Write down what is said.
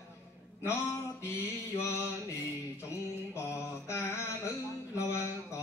No tiv yuav nej tsoom npom qab lawv laug kom.